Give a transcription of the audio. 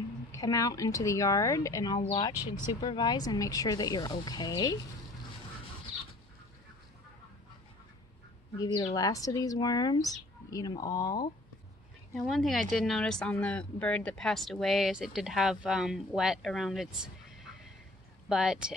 Come out into the yard and I'll watch and supervise and make sure that you're okay. I'll give you the last of these worms. Eat them all. Now, one thing I did notice on the bird that passed away is it did have wet around its butt.